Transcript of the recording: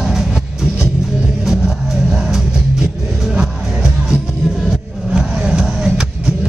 Get a little higher, high, get a little higher, get a little higher, high.